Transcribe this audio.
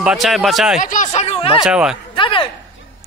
Bachai, bachai. Bachai.